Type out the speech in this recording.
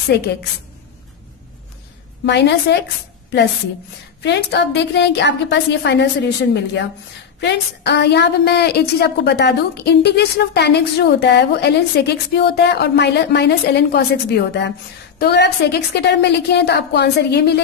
Sec x minus x plus c। Friends, तो आप देख रहे हैं कि आपके पास ये फाइनल सोल्यूशन मिल गया। फ्रेंड्स, यहाँ पे मैं एक चीज आपको बता दूं कि integration of tan x जो होता है वो ln sec x भी होता है और minus ln cos x भी होता है। तो अगर आप sec x के टर्म में लिखे हैं तो आपको आंसर ये मिलेगा।